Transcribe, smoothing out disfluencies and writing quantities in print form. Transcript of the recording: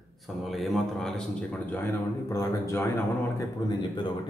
So అందువల్ల ఏమాత్రం ఆలస్యం చేయకుండా జాయిన్ అవ్వండి. ఇప్పటిదాకా జాయిన్ అవ్వని వాళ్ళకి ఎప్పుడు నేను చెప్పేది ఒకటి.